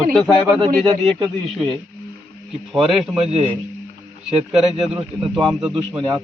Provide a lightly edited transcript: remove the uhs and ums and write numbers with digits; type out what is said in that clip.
फक्त साहेब, आता त्याच्यात एकच इश्यू आहे की फॉरेस्ट म्हणजे शेतकऱ्यांच्या दृष्टीनं तो आमचा दुश्मन आहे.